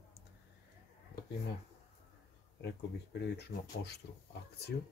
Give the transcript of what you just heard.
Dakle, ima, rekao bih, prilično oštru akciju.